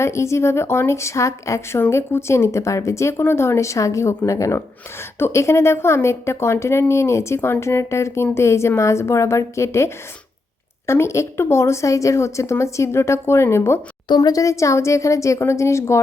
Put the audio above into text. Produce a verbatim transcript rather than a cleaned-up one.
ইজিভাবে অনেক শাক একসঙ্গে কুচিয়ে নিতে পারবে, যে কোনো ধরনের শাকই হোক না কেন। তো এখানে দেখো আমি একটা কন্টেনার নিয়ে নিয়েছি। কন্টেনারটার কিন্তু এই যে মাঝ বরাবর কেটে আমি একটু বড় সাইজের হচ্ছে তোমার ছিদ্রটা করে নেব। তোমরা যদি চাও যে এখানে যে কোনো জিনিস।